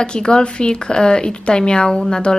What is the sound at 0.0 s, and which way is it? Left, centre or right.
A woman's voice, left.